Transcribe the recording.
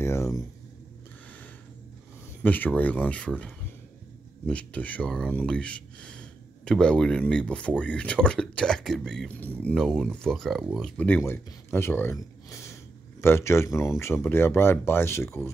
Mr. Ray Lunsford, Mr. Shar Unleashed. Too bad we didn't meet before you started attacking me. You know who the fuck I was. But anyway, that's all right. Pass judgment on somebody. I ride bicycles.